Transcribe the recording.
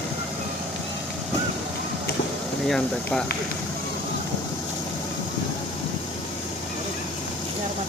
Ini yantai pă.